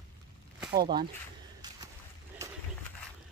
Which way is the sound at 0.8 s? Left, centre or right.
Right.